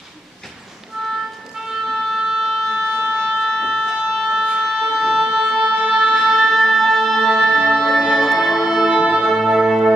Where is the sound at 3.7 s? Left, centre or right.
Centre.